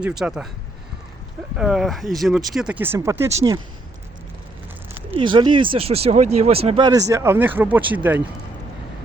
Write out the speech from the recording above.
Дівчата і жіночки такі симпатичні. І жаліються, що сьогодні 8 березня, а в них робочий день.